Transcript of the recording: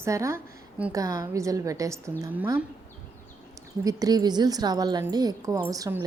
సరే, ఇంకా విజిల్ పెట్టేస్తుందమ్మా. ఇవి 3 విజిల్స్ రావాలండి, ఎక్కువ అవసరం.